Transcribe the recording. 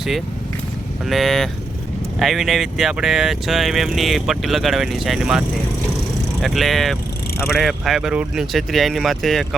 છે. અને આવીને આવી રીતે આપણે 6 mmની પટ્ટી લગાડવાની છે એની માથે, એટલે આપણે ફાઈબર વુડની છત્રી એની માથે.